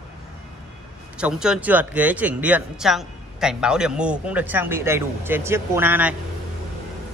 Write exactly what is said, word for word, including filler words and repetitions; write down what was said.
Chống trơn trượt, ghế chỉnh điện, trang cảnh báo điểm mù cũng được trang bị đầy đủ trên chiếc Kona này.